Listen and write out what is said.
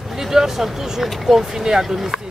Leaders sont toujours confinés à domicile.